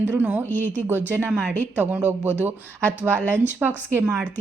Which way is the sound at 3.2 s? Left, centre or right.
Left.